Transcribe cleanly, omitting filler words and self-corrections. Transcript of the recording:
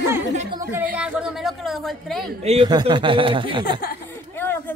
Es como que le digan al gordo Melo que lo dejó el tren. Ellos que tengo que ver aquí. Lo que